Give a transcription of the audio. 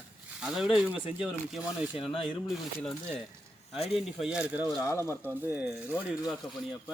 அதை விட இவங்க செஞ்ச ஒரு முக்கியமான விஷயம் என்னென்னா, இரும்புலிக்குறிச்சியில் வந்து ஐடென்டிஃபையாக இருக்கிற ஒரு ஆலமரத்தை வந்து ரோடு விரிவாக்க பணியப்போ.